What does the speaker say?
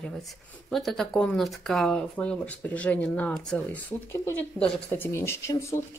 Вот эта комнатка в моем распоряжении на целые сутки будет, даже, кстати, меньше, чем сутки.